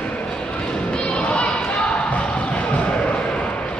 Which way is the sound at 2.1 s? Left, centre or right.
Left.